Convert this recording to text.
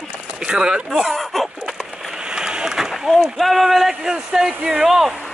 Ik ga eruit. Wow. Oh, laat me weer lekker in de steek hier, joh.